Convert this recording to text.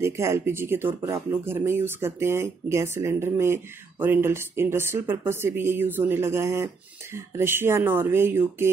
देखा एलपीजी के तौर पर आप लोग घर में यूज़ करते हैं, गैस सिलेंडर में, और इंडस्ट्रियल पर्पज से भी ये यूज़ होने लगा है। Russia, Norway, UK,